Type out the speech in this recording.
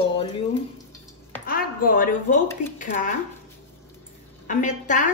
Óleo. Agora eu vou picar a metade.